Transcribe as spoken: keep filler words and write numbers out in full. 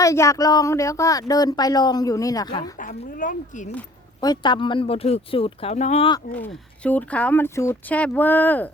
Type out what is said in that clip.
อยากลองเดี๋ยวก็เดินไปลองอยู่นี่แหละค่ะ ลองตำหรือลองกิน โอ้ยตำมันบ่ถึกสูตรเขาเนาะ สูตรเขามันสูตรแช่เวอร์